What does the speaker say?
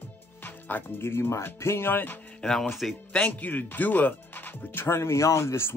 I can give you my opinion on it, and I want to say thank you to Dua for turning me on to this